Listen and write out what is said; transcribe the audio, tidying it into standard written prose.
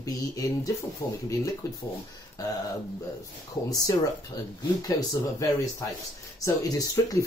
Be in different form. It can be in liquid form, corn syrup, glucose of various types. So it is strictly